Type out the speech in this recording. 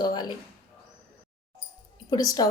ఇప్పుడు స్టవ్.